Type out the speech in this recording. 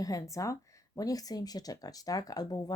Zniechęca, bo nie chce im się czekać, tak? Albo uważa,